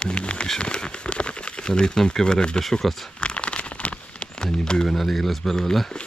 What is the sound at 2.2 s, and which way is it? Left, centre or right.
Speech, centre.